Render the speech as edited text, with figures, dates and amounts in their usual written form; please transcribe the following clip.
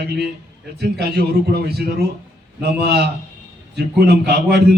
ಆಗಲಿ ಹೆಚ್ಚಿನ ಕಾಳಜಿ ಅವರು ಕೂಡ ವಹಿಸಿದರು. ನಮ್ಮ ಚಿಕ್ಕು ನಮ್ಮ ಕಾಗವಾಡದಿಂದ.